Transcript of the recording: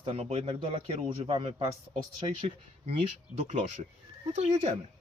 No bo jednak do lakieru używamy past ostrzejszych niż do kloszy. No to jedziemy.